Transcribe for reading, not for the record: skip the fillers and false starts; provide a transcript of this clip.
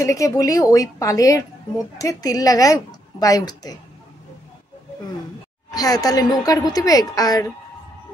ছেলেকে বলি ওই পালের মধ্যে তেল লাগায় বায়ে উঠতে। হুম। হ্যাঁ, তাহলে নৌকার গতিবেগ আর।